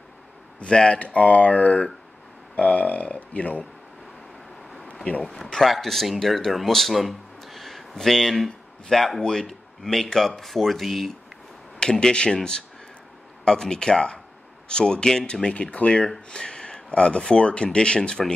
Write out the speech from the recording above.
that are, practicing, they're Muslim, then that would make up for the conditions of nikah. So again, to make it clear, the four conditions for